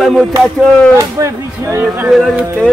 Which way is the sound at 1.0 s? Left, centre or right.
Right.